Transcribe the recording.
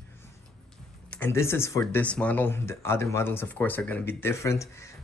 And this is for this model. The other models, of course, are going to be different.